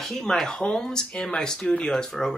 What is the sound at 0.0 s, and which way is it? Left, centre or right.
Speech, centre.